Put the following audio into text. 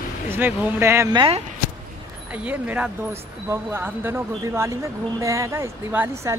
इसमें घूम रहे हैं मैं, ये मेरा दोस्त बबुआ, हम दोनों दिवाली में घूम रहे हैं गाइस। दिवाली।